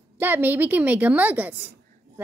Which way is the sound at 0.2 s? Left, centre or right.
Centre.